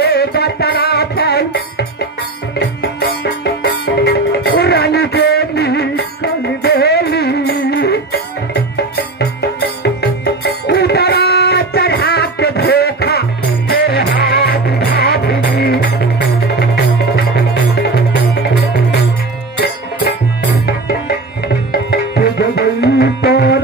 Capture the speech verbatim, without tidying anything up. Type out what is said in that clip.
बतरा पर रानी के निकल गोली उतरा चढ़ा के धोखा के हाथ भाभी।